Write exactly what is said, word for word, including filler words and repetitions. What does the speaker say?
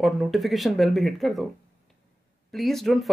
और notification bell भी hit कर दो। Please don't.